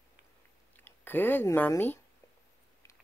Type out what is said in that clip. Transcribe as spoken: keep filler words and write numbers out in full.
Good, mommy.